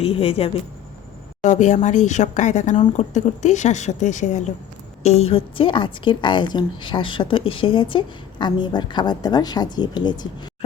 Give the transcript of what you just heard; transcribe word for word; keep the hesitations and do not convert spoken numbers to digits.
হয়ে যাবে। তবে আমার এই সব কায়দা কানুন করতে করতেই শাশ্বত এসে গেল। এই হচ্ছে আজকের আয়োজন। শাশ্বত এসে গেছে, আমি এবার খাবার দাবার সাজিয়ে ফেলেছি।